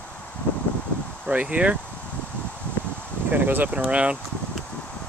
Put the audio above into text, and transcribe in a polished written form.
Right here. It kind of goes up and around.